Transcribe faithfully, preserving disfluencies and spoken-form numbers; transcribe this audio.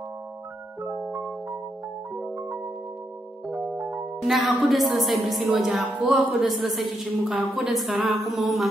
Nah, aku udah selesai bersihin wajah aku, aku udah selesai cuci muka aku, dan sekarang aku mau